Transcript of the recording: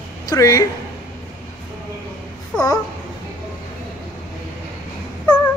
3, 4.